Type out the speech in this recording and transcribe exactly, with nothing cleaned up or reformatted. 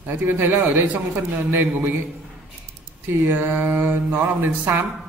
Đấy, thì bạn thấy là ở đây trong cái phần nền của mình ấy thì nó là nền xám.